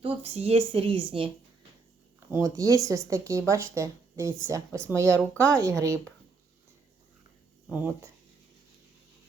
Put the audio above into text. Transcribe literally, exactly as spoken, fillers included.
Тут є різні. От, є ось такий, бачите, дивіться, ось моя рука і гриб. От.